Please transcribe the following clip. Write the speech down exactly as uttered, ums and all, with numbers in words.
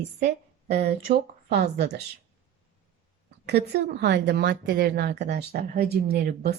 ise e, çok fazladır. Katı halde maddelerin arkadaşlar hacimleri